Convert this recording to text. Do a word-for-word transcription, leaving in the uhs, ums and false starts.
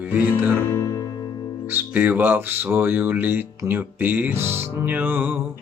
Вітер співав свою літню пісню.